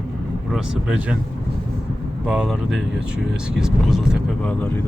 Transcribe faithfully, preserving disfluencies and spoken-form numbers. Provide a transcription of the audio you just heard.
Burası Becen Bağları diye geçiyor. Eski ismi Kızıltepe Bağları'ydı.